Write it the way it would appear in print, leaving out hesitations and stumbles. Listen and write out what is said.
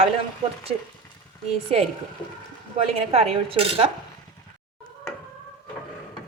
രാവിലെ നമുക്ക് കുറച്ച് ഈസി ആയിരിക്കും. ഇതുപോലെ ഇങ്ങനെ കറി ഒഴിച്ച് കൊടുക്കാം.